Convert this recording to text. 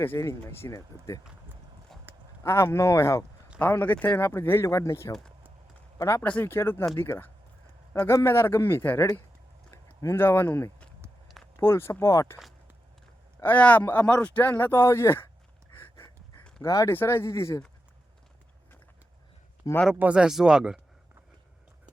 એની માસીને તો તે આમ ન હોય. હાવ ભાવનગર થઈને આપણે વેલ્યુ કાઢી નાખી હાવ. પણ આપણે સૌ ખેડૂતના દીકરા, એટલે ગમે તારે ગમે થાય. રેડી, મૂંઝાવાનું નહીં, ફૂલ સપોર્ટ. અયા આ મારું સ્ટેન્ડ લેતો આવજે, ગાડી સરાઈ દીધી છે. મારો પપ્પા જાય શું આગળ.